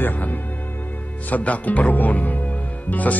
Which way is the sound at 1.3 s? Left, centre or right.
Left.